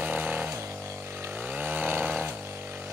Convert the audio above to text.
(no speech)